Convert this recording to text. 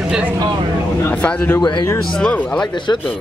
I found a new way. And you're slow. I like the shirt though.